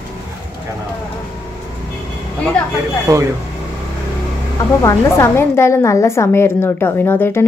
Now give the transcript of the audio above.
അപ്പോൾ വന്ന സമയം എന്തായാലും നല്ല സമയമായിരുന്നു കേട്ടോ. വിനോദേട്ടൻ.